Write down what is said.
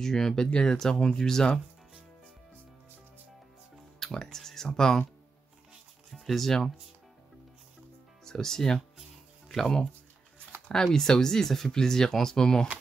Du Bad Gladiator en Dusa. Ouais, ça c'est sympa, hein. Ça fait plaisir. Hein. Ça aussi, hein. Clairement. Ah oui, ça aussi, ça fait plaisir en ce moment.